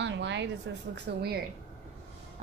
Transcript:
Why does this look so weird?